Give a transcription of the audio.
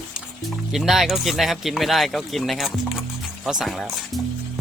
กินได้ก็กินนะครับ กินไม่ได้ก็กินนะครับ เขาสั่งแล้ว